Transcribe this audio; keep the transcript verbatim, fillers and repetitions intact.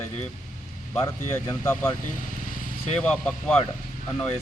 ಇದ್ದೀವಿ. ಭಾರತೀಯ ಜನತಾ ಪಾರ್ಟಿ ಸೇವಾ ಪಕ್ವಾಡ್ ಅನ್ನೋ.